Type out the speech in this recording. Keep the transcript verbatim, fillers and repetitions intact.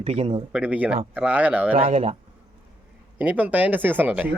പിടിപ്പിക്കുന്നത്. പിടിപ്പിക്കുന്നത് റാഗല അതല്ലേ? റാഗല. ഇനിയിപ്പം തേൻ്റെ സീസൺ അല്ലേ?